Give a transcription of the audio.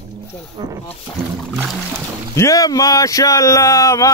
ये माशाअल्लाह।